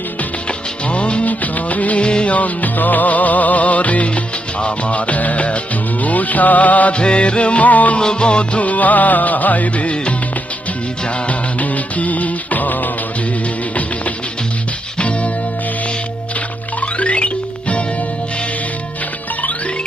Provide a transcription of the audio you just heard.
অন্তরে অন্তরে আমার এত সাধের মন বধুয়ায় রে, কি জানি কি করে।